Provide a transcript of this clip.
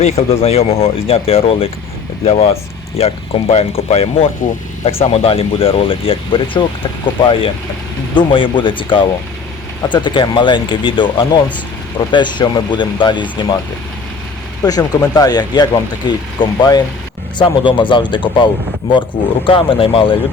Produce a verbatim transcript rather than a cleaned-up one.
Приїхав до знайомого зняти ролик для вас, як комбайн копає моркву. Так само далі буде ролик, як бурячок так копає. Думаю, буде цікаво. А це таке маленьке відео-анонс про те, що ми будемо далі знімати. Пишемо в коментарях, як вам такий комбайн. Сам удома завжди копав моркву руками, наймали людей.